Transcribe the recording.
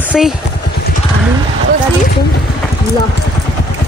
C. ल।